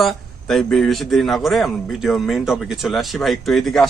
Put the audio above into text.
তাই বেশি দেরি না করে আমরা ভিডিওর মেইন টপিকে চলে আসি। ভাই একটু এদিকে।